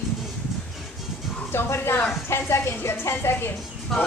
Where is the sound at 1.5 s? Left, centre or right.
Left.